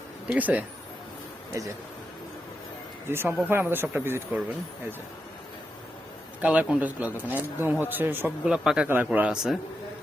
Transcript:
ঠিক আছে? এই যে যদি সম্ভব হয় আমাদের শপটা ভিজিট করবেন। এই যে কালার কন্ট্রাস্টগুলো দেখেন, একদম হচ্ছে সবগুলা পাকা কালার করা আছে।